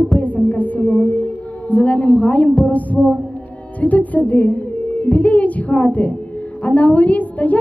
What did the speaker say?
Писанка село, зеленим гаєм поросло, цвітуть сади, біліють хати, а на горі стоять.